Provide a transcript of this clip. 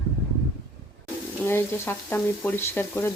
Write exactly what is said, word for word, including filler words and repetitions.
এই যে শাকটা আমি পরিষ্কার করে।